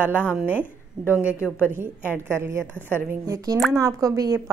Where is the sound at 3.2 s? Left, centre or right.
Right.